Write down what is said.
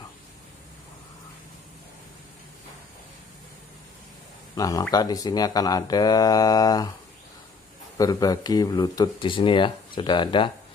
Nah, maka di sini akan ada berbagi Bluetooth di sini ya, sudah ada.